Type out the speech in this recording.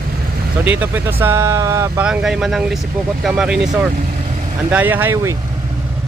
So dito po ito sa Barangay Manangli, Sipocot, Camarines Sur, Andaya Highway.